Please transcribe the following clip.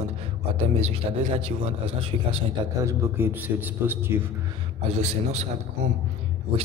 ou até mesmo está desativando as notificações da tela de bloqueio do seu dispositivo, mas você não sabe como, eu vou